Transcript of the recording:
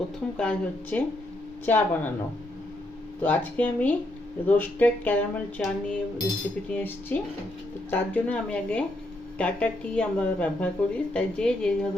প্রথম কাজ হচ্ছে চা বানানো। তো আজকে আমি রোস্টেড ক্যারামেল চা নিয়ে রেসিপি নিয়ে এসেছি। তো তার জন্য আমি আগে টাটা টি আমরা ব্যবহার করি, তাই যে যে।